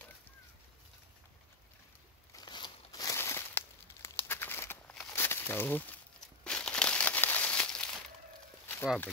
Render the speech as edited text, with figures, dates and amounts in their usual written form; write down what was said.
Jauh. Wah.